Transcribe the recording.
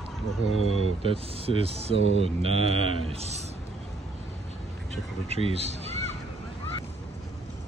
Oh, this is so nice. Check out the trees.